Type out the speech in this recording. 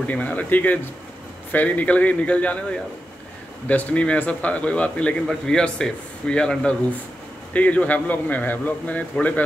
मैंने बोला ठीक है, फेरी निकल गई, निकल जाने दो यार, डेस्टिनी में ऐसा था, कोई बात नहीं, लेकिन but we are safe, we are under roof. ठीक है, जो हैवलॉक में थोड़े पैसे।